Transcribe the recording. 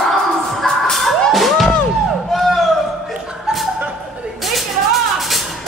Take it off!